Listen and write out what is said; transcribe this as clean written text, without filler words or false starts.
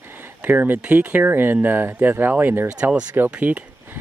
Pyramid Peak here in Death Valley, and there's Telescope Peak.